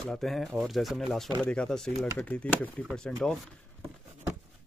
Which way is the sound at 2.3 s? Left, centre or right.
Left.